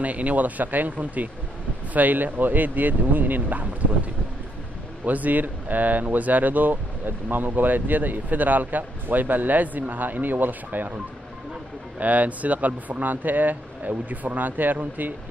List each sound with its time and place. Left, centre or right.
0.0 s speech: right
5.0 s speech: right
12.0 s speech: right